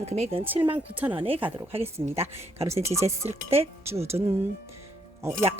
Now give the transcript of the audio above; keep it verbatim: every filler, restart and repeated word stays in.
금액은 칠만 구천 원에 가도록 하겠습니다. 가로센치 쟀을 때 쭈준 어, 약.